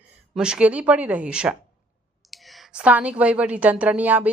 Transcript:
મુશ્કેલી પડી રહી છે. સ્થાનિક વહીવટીતંત્રની આ